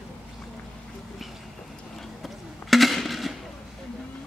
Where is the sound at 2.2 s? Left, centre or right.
Centre.